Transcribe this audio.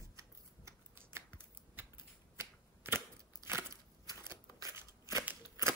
(no speech)